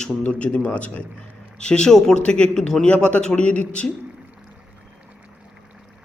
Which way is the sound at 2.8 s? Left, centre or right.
Centre.